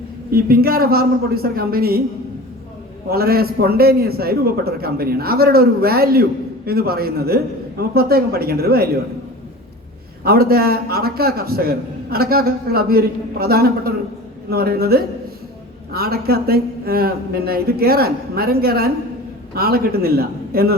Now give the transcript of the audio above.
ഈ പിങ്കാര farmer producer company വളരെ spontaneous ആയി രൂപപ്പെട്ട ഒരു കമ്പനിയാണ്. അവരുടെ ഒരു വാല്യൂ എന്ന് പറയുന്നത് നമ്മൾ പ്രത്യേകം പഠിക്കേണ്ട ഒരു വാല്യൂ ആണ്. അവിടുത്തെ അടക്ക കർഷകർ അഭിമുഖീകരിക്കുന്ന പ്രധാനപ്പെട്ട ഒരു എന്ന് പറയുന്നത് അടക്കത്തെ പിന്നെ ഇത് കയറാൻ, മരം കയറാൻ ആളെ കിട്ടുന്നില്ല.